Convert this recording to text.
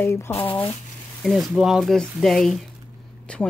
Haul, and it's Vlogust Day 20.